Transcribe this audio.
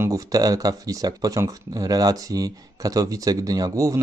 TLK Flisak, pociąg relacji Katowice-Gdynia Główna.